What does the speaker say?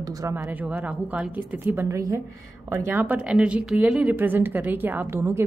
दूसरा मैरिज होगा। राहु काल की स्थिति बन रही है और यहाँ पर energy clearly represent कर रही है कि आप दोनों के।